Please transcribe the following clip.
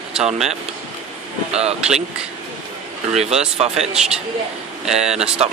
Town map, Klink, reverse Farfetch'd, and a stop.